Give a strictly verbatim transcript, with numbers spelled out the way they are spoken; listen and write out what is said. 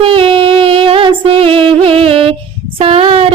असे हे सार.